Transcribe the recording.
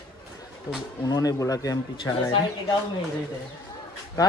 तो उन्होंने बोला कि हम पीछे आ रहे हैं। के गांव में ही रहते हैं। कहाँ?